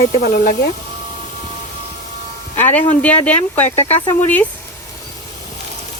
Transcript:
খাইতে ভালো লাগে। আর এখন দিয়া দেম কয়েকটা কাঁচামরিচ।